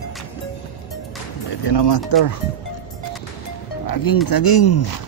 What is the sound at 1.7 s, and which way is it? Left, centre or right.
Speech, left.